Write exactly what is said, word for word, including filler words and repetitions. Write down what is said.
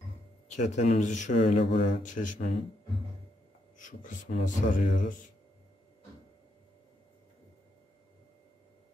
Ketenimizi şöyle buraya çeşmenin şu kısmına sarıyoruz.